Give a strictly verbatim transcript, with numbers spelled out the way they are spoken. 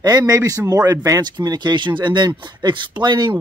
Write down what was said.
and maybe some more advanced communications, and then explaining